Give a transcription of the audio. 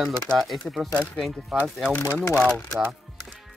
Tá? Esse processo que a gente faz é o manual, tá?